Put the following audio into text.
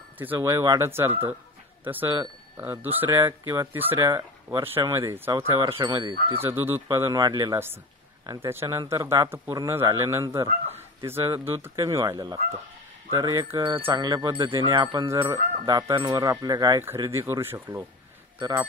तिचं वय वाढत चालतं तसं दुसऱ्या किंवा तिसऱ्या वर्षामध्ये, चौथ्या वर्षामध्ये तिचं दूध उत्पादन वाढलेलं असतं आणि त्याच्यानंतर दात पूर्ण झाल्यानंतर तिचं दूध कमी व्हायला लागतं. तर एक चांगल्या पद्धतीने आपण जर दातांवर आपल्या गाय खरेदी करू शकलो तर.